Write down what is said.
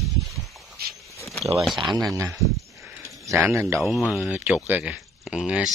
Cho bà xã nên nè, xã nên đổ mà chuột rồi kìa.